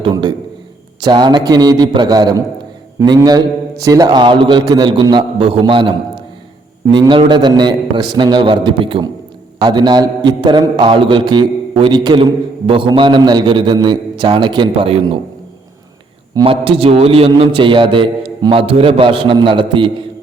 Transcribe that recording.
ഉണ്ട്. ചാണക്യനീതി പ്രകാരം നിങ്ങൾ ചില ആളുകൾക്ക് നൽകുന്ന ബഹുമാനം നിങ്ങളുടെ തന്നെ പ്രശ്നങ്ങൾ വർദ്ധിപ്പിക്കും. അതിനാൽ ഇത്തരം ആളുകൾക്ക് ഒരിക്കലും ബഹുമാനം നൽകരുതെന്ന് ചാണക്യൻ പറയുന്നു. മറ്റു ജോലിയൊന്നും ചെയ്യാതെ മധുരഭാഷണം നടത്തി.